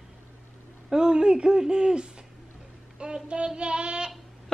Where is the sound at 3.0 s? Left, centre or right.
Right.